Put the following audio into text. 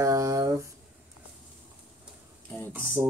Have And it's